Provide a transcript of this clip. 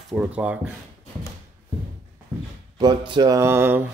4 o'clock. But